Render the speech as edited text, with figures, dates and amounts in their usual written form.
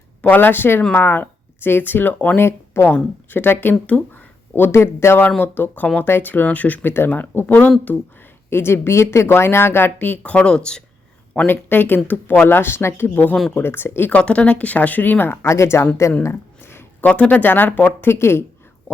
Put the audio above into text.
পলাশের মা চেয়েছিল অনেক পণ, সেটা কিন্তু ওদের দেওয়ার মতো ক্ষমতাই ছিল না সুস্মিতার মার। উপরন্তু এই যে বিয়েতে গয়নাগাটি খরচ অনেকটাই কিন্তু পলাশ নাকি বহন করেছে। এই কথাটা নাকি শাশুড়ি মা আগে জানতেন না। কথাটা জানার পর থেকেই।